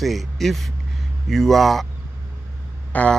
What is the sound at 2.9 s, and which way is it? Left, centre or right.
Speech, left.